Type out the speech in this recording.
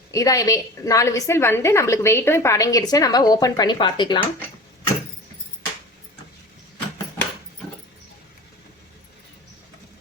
இதாக 4 விசில் வந்து நம்மளுக்கு வெயிட்டும் இப்போ அடங்கிடுச்சு. நம்ம ஓப்பன் பண்ணி பார்த்துக்கலாம்.